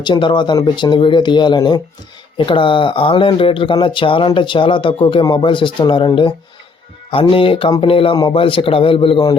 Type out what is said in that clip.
వచ్చిన తర్వాత అనిపించింది వీడియో తీయాలని. ఇక్కడ ఆన్లైన్ రేటు కన్నా చాలా అంటే చాలా తక్కువకే మొబైల్స్ ఇస్తున్నారండి. అన్ని కంపెనీల మొబైల్స్ ఇక్కడ అవైలబుల్గా ఉన్నాయి.